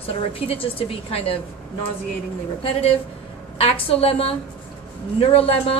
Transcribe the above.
So to repeat it just to be kind of nauseatingly repetitive, axolemma, neurolemma,